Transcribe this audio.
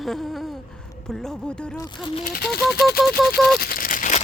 불러보도록 합니다. 고고고고고고.